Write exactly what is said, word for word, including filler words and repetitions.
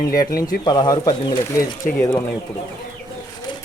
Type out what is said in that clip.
లీటర్ల నుంచి పదహారు పద్దెనిమిది లీటర్లు ఇచ్చే గేదెలు ఉన్నాయి ఇప్పుడు.